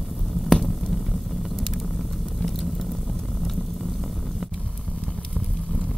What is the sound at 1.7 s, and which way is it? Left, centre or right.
Vehicle, centre.